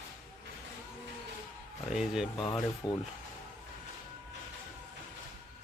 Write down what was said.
আর এই যে বাহারে ফুল।